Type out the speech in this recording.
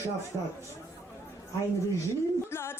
Geschafft hat. Ein Regime. Kutla.